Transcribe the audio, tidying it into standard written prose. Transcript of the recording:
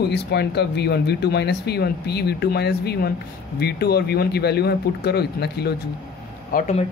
इस पॉइंट का V1, V2 minus V1, P V2 minus V1, V2 और V1 की वैल्यू है पुट करो, इतना kilo joule. Automatic.